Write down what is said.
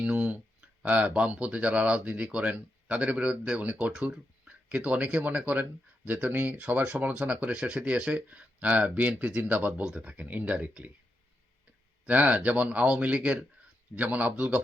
ইনু, বামপন্থী যারা রাজনীতি করেন তাদের বিরুদ্ধে উনি কঠোর। কিন্তু অনেকে মনে করেন যে তিনি সবার সমালোচনা করে শেষে দিয়ে এসে বিএনপি জিন্দাবাদ বলতে থাকেন ইনডাইরেক্টলি। হ্যাঁ, যেমন আওয়ামী লীগের, যেমন আব্দুল।